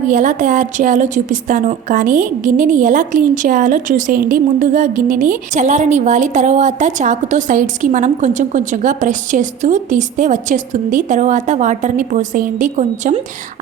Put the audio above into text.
ఎలా తయారు చేయాలో చూపిస్తాను, కానీ గిన్నెని ఎలా క్లీన్ చేయాలో చూసేయండి. ముందుగా గిన్నెని చల్లారనివ్వాలి. తర్వాత చాకుతో సైడ్స్కి మనం కొంచెం కొంచెంగా ప్రెస్ చేస్తూ తీస్తే వచ్చేస్తుంది. తర్వాత వాటర్ని పోసేయండి. కొంచెం.